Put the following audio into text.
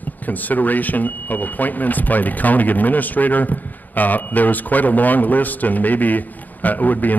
Consideration of appointments by the county administrator. There is quite a long list, and maybe it would be